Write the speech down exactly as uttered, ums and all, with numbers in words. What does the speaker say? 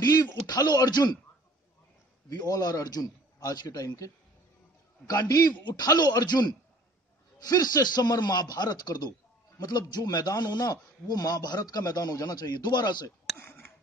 गांडीव उठा लो Arjun. We all are Arjun आज के टाइम के। गांडीव उठा लो अर्जुन, फिर से समर महाभारत कर दो। मतलब जो मैदान हो ना, वो महाभारत का मैदान हो जाना चाहिए दोबारा से।